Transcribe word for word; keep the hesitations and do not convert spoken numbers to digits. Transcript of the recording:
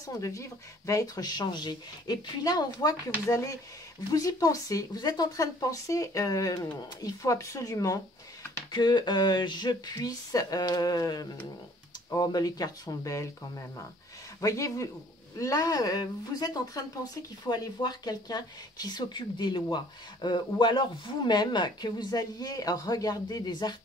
De vivre va être changée. Et puis là, on voit que vous allez vous y pensez. Vous êtes en train de penser, euh, il faut absolument que euh, je puisse... Euh, oh, mais les cartes sont belles quand même. Hein. Voyez, vous, là, euh, vous êtes en train de penser qu'il faut aller voir quelqu'un qui s'occupe des lois. Euh, ou alors vous-même, que vous alliez regarder des articles.